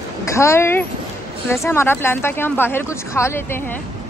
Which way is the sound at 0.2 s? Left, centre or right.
Centre.